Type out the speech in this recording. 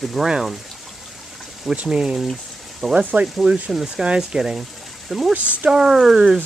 The ground, which means the less light pollution the sky's getting, the more stars